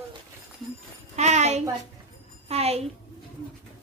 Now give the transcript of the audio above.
Hi. Hi.